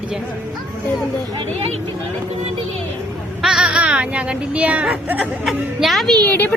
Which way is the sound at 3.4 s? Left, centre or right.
Centre.